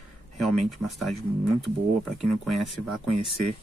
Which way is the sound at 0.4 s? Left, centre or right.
Centre.